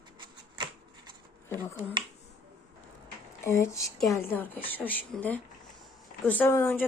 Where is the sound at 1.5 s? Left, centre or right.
Centre.